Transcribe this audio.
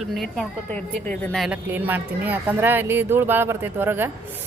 Neat ಮಾಡ್ಕೊತ ಇರ್ತೀನಿ ರೀ. ಇದನ್ನು ಎಲ್ಲ ಕ್ಲೀನ್ ಮಾಡ್ತೀನಿ, ಯಾಕಂದ್ರೆ ಇಲ್ಲಿ ಧೂಳು ಭಾಳ ಬರ್ತೈತೆ ಹೊರಗೆ.